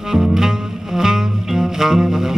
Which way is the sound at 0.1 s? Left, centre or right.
Centre.